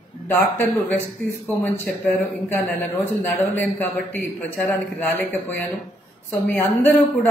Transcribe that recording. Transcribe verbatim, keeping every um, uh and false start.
డాక్టర్లు రెస్ట్ తీసుకోమని చెప్పారు. ఇంకా నెల రోజులు నడవలేను కాబట్టి ప్రచారానికి రాలేకపోయాను. సో మీ అందరూ కూడా.